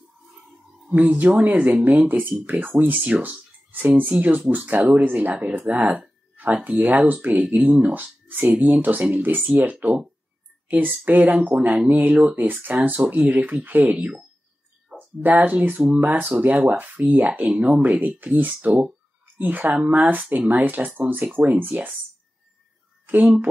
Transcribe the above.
Millones de mentes sin prejuicios, sencillos buscadores de la verdad, fatigados peregrinos, sedientos en el desierto, esperan con anhelo descanso y refrigerio. Dadles un vaso de agua fría en nombre de Cristo y jamás temáis las consecuencias. ¿Qué